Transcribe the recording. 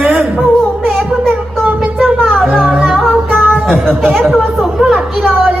ง โอ้โหแหมพอแต่งตัวเป็นเจ้าบ่าวหล่อแล้วเอากันแหมตัวสูงเท่าหลักกิโลเลย